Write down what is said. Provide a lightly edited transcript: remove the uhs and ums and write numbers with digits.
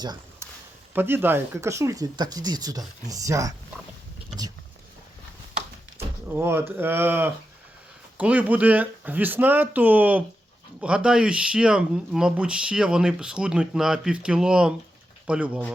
Подъедает какашульки. Так, иди отсюда. Нельзя. Иди. От, коли буде весна, то гадаю, ще, мабуть, ще вони схуднуть на півкіло по-любому.